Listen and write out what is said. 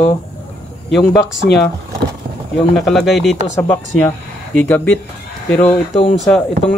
Yung box niya, yung nakalagay dito sa box niya, gigabit. Pero itong